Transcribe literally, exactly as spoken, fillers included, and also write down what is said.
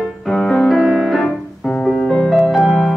(no speech)